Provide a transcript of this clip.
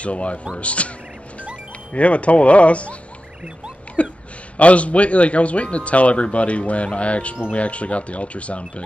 July 1st. You haven't told us. I was waiting to tell everybody when we actually got the ultrasound pic.